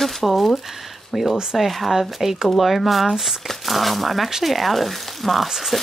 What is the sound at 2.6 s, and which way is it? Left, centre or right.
Speech, centre.